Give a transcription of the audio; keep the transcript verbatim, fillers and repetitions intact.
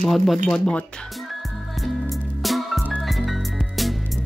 बहुत बहुत बहुत बहुत।